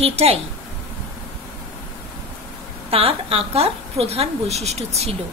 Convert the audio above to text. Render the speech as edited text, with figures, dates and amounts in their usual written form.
সেটাই তার আঁকার প্রধান বৈশিষ্ট্য ছিল।